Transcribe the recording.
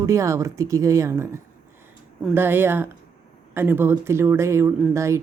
കൂടി ആവർത്തിക്കുകയാണ്. ഉണ്ടായ അനുഭവത്തിലൂടെ.